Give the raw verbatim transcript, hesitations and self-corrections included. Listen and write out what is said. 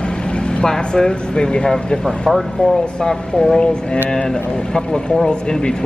Classes. We have different hard corals, soft corals, and a couple of corals in between.